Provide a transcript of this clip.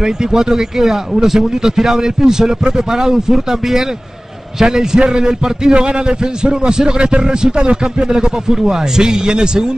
24 que queda, unos segunditos tirado en el piso, lo propio parado Dufour también. Ya en el cierre del partido gana Defensor 1-0 con este resultado es campeón de la Copa Uruguay. Sí, y en el segundo.